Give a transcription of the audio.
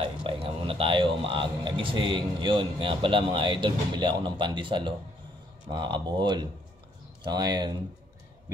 Ay, pahinga muna tayo, maagang nagising. Yun, kaya pala mga idol, bumili ako ng pandesal, oh, mga kabuhol. So ngayon,